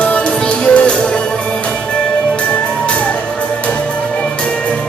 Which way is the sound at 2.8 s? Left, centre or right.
Left.